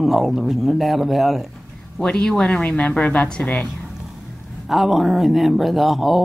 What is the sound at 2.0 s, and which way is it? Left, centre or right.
A man's voice, centre.